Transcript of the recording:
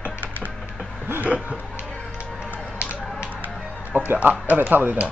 オッケー。あ、やべ、ターボ出てない。